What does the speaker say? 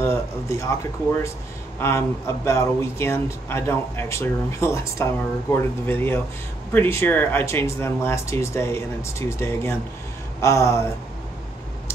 Of the Octacores. I'm about a weekend. I don't actually remember the last time I recorded the video. I'm pretty sure I changed them last Tuesday, and it's Tuesday again.